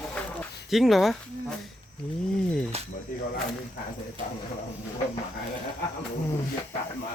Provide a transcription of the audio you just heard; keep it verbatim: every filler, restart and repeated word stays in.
จริงเหรอ นี่ เหมือนที่เขาเล่านิทานให้ฟังว่าหมูกับหมานะหมูเหยียบตายหมา